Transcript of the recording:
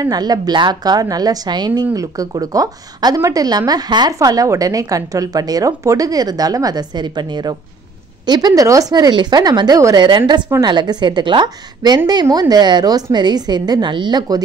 நல்ல பிளாக்காக நல்ல ஷைனிங் லுக்கு கொடுக்கும். அது மட்டும் இல்லாமல் ஹேர் ஃபாலை உடனே கண்ட்ரோல் பண்ணிடும். பொடுகு இருந்தாலும் அதை சரி பண்ணிடும். இப்போ இந்த ரோஸ்மெரி லீஃபை நம்ம வந்து ஒரு 2.5 ஸ்பூன் அளவுக்கு சேர்த்துக்கலாம். வெந்தயமும் இந்த ரோஸ்மெரி சேர்ந்து நல்லா கொதி.